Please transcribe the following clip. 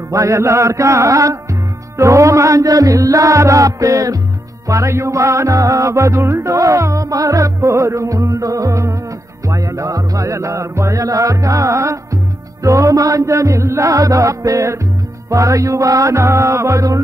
വയലാർക്കാ രോമാഞ്ചമില്ലാതാ പേർ പറയുവാനാവതുണ്ടോ മറപ്പോരുമുണ്ടോ? വയലാർ വയലാർ വയലാർക്കാ രോമാഞ്ചമില്ലാതാ പേർ പറയുവാനാവതുണ്ടോ?